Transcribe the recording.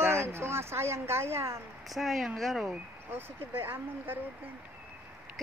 So nga sayang gayam. Sayang garud. O sige, bay-amon garuden.